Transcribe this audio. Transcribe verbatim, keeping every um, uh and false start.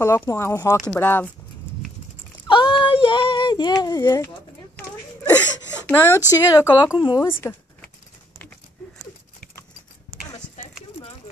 Coloco um, um rock bravo. Oh, yeah, yeah, yeah. Não, eu tiro, eu coloco música. Ah, mas você tá filmando.